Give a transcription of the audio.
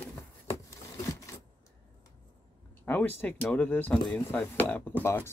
I always take note of this on the inside flap of the box.